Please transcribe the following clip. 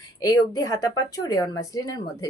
এই অবধি হাতা পাচ্ছ রেয়ন মাসলিনের মধ্যে।